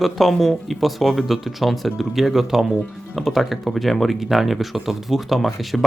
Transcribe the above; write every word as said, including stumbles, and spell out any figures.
Tomu i posłowie dotyczące drugiego tomu, no bo tak jak powiedziałem, oryginalnie wyszło to w dwóch tomach. Ja się